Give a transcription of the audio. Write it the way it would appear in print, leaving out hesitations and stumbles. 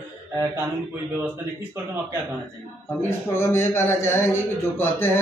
कानून कोई व्यवस्था नहीं, इस पर आप क्या कहना चाहेंगे? हम इस प्रोग्राम में ये कहना चाहेंगे कि जो कहते हैं।